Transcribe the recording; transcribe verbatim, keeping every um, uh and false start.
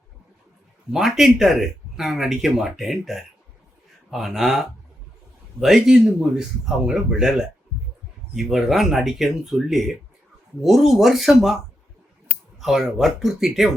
மாட்டேன்ட்டார், நான் நடிக்க மாட்டேன்ட்டார். ஆனால் வைஜெயந்தி மூவிஸ் அவங்கள விடலை. இவர் தான் நடிக்கணும்னு சொல்லி ஒரு வருஷமாக அவரை வற்புறுத்திட்டே.